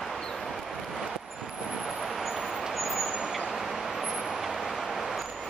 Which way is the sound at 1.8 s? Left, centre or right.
Centre.